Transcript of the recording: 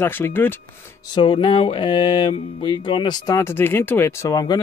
Actually good. So now we're gonna start to dig into it. So I'm gonna